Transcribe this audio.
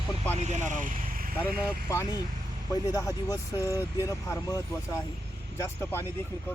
आपण पाणी देणार आहोत, कारण पाणी पहिले 10 दिवस देणं फार महत्त्वाचं आहे. जास्त पाणी देखील करू.